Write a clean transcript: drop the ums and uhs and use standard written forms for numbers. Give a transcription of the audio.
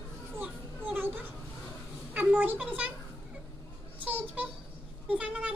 Yes, ये right है। अब मोरी पे निशान, 6 इंच पे निशान लगा।